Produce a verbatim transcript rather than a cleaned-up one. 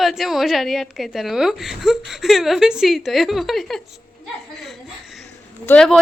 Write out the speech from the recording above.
বলছে মশারি আটকাই, তার ও এভাবে শীত হয়ে পড়ে আছে। তোরে।